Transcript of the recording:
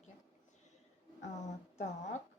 Так.